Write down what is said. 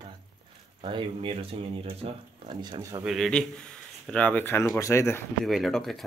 है। यो मेरो चाहिँ यहाँनिर छ, पानी सानी सबै रेडी। र अब खानुपर्छ है त, दुई भाइलाई टक्कै।